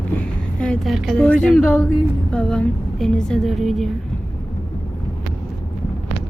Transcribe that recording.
Evet arkadaşlar. Babacım dalga Babam denize doğru gidiyor.